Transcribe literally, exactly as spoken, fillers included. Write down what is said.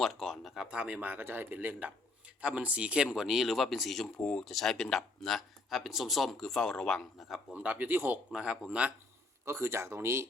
วดก่อนนะครับ ถ้าไม่มาก็จะให้เป็นเลขดับ ถ้ามันสีเข้มกว่านี้หรือว่าเป็นสีชมพูจะใช้เป็นดับนะ ถ้าเป็นส้มๆคือเฝ้าระวังนะครับ ผมดับอยู่ที่หกนะครับผมนะ ก็คือจากตรงนี้